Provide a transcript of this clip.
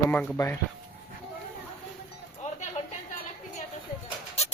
क्रमांक बाहेर.